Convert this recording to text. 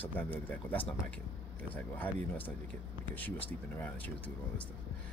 Sometimes they'll be like, well, that's not my kid. And it's like, well, how do you know it's not your kid? Because she was sleeping around and she was doing all this stuff.